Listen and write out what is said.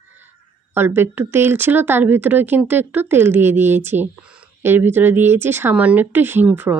অল্প একটু তেল ছিল, তার ভিতরে কিন্তু একটু তেল দিয়ে দিয়েছি। এর ভিতরে দিয়েছি সামান্য একটু হিং ফোড়ন।